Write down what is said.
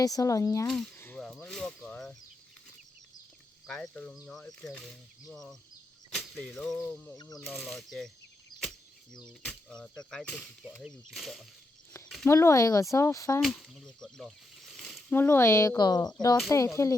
Số là nhá. Cái tôi luôn nhỏ ít tiền mua lì lô mua nó lo chè dù cái tôi chỉ bỏ hay dù chỉ bỏ. Mua lúa có số phá. Mua lúa có đo. Mua lúa có đo tê thế.